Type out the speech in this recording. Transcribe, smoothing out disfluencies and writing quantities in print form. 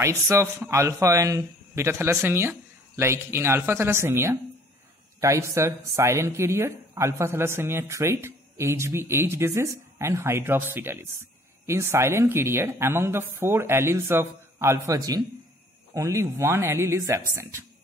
Types of alpha and beta thalassemia, like in alpha thalassemia, types are silent carrier, alpha thalassemia trait, HbH disease and hydrops fetalis. In silent carrier, among the four alleles of alpha gene, only one allele is absent.